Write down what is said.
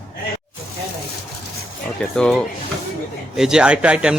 ওকে, তো এই যে আরেকটা আইটেম।